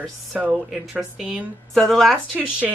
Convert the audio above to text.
So interesting. So the last two shades.